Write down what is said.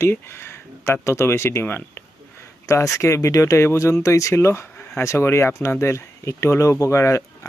তার তত বেশি ডিমান্ড। তো আজকে ভিডিওটা এ পর্যন্তই ছিল। আশা করি আপনাদের একটু হলেও উপকার।